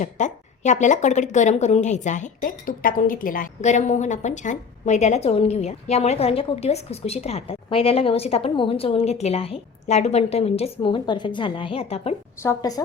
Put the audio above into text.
शकतात. हे आपल्याला कडकडीत गरम करून घ्यायचं आहे. ते तूप टाकून घेतलेलं आहे. गरम मोहन आपण छान मैद्याला चोळून घेऊया. यामुळे करंज्या खूप दिवस खुसखुशीत राहतात. मैद्याला व्यवस्थित आपण मोहन चोळून घेतलेला आहे. लाडू बनतोय म्हणजेच मोहन परफेक्ट झाला आहे. आता आपण सॉफ्ट असं.